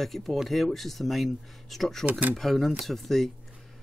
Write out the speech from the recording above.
Circuit board here, which is the main structural component of the